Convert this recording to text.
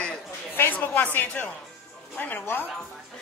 Facebook wants to see it too. Wait a minute, what?